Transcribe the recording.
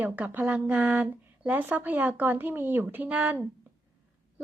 กี่ยวกับพลังงานและทรัพยากรที่มีอยู่ที่นั่น